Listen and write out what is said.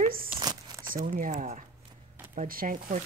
Sonia. Bud Shank.